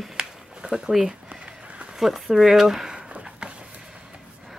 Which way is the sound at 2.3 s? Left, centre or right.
Centre.